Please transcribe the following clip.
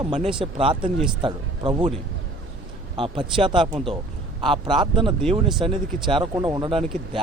మనష్షే ప్రార్థన చేస్తాడు ప్రభువుని ఆ పశ్చాత్తాపంతో. ఆ ప్రార్థన దేవుని సన్నిధికి చేరకుండా ఉండడానికి.